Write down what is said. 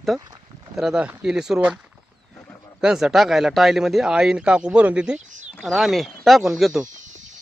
तर आता केली सुरुवात कणसं टाकायला टायलीमध्ये. आईन काकू भरून देते आणि आम्ही टाकून घेतो.